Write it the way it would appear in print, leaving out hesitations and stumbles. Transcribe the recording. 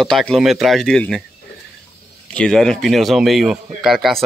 Tá a quilometragem dele, né? Que eles eram uns pneuzão meio carcaça.